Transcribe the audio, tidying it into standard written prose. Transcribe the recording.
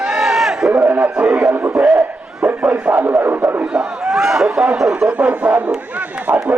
ఎవరైనా చేయగలిగితే 70 సార్లు అడుగుతాడు, ఇట్లా 70 సార్లు.